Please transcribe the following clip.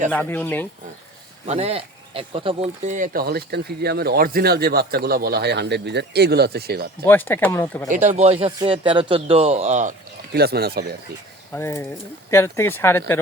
নাভিও নেই। মানে এক কথা বলতে একটা হলস্টাইন ফ্রিজিয়ানের অরিজিনাল যে বাচ্চাগুলো বলা হয় 100 বীজের, এগুলো হচ্ছে সেই বাচ্চা। বয়সটা কেমন হতে পারে? এটার বয়স আছে 13-14 প্লাস মাইনাস হবে আর কি। মানে 13 থেকে 13.5।